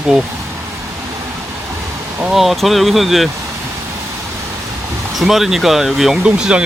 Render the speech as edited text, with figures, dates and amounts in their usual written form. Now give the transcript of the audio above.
저는 여기서 이제 주말이니까 여기 영동시장에.